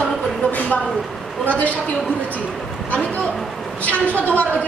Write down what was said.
করি, নবীন বাবু, ওনাদের সাথেও ঘুরেছি। আমি তো সাংসদ হওয়ার ওই যে।